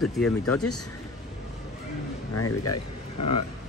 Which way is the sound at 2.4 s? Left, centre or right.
Left.